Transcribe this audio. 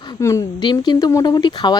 ডিম কিন্তু মোটামুটি খাওয়া।